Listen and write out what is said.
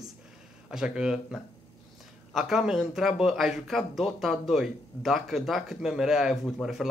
Așa că, na. Akame întreabă, ai jucat Dota 2? Dacă da, cât MMR ai avut? Mă refer.